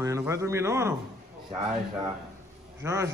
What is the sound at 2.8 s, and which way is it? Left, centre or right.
Speech, centre.